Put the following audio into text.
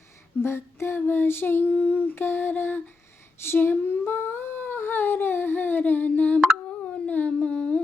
భక్తవ Shankara Shambho హర హర నమో నమో.